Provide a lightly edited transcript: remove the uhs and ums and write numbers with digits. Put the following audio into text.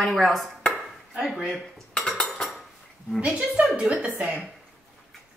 Anywhere else. I agree. They just don't do it the same.